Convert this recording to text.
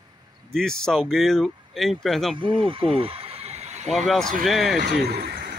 de Salgueiro, em Pernambuco. Um abraço, gente.